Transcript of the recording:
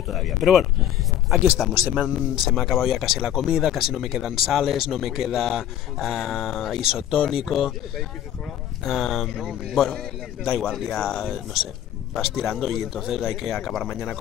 Todavía. Pero bueno, aquí estamos, se me ha acabado ya casi la comida, casi no me quedan sales, no me queda isotónico. Bueno, da igual, ya no sé, vas tirando y entonces hay que acabar mañana.